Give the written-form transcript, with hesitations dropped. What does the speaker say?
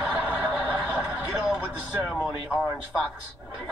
Get on with the ceremony, Orange Fox.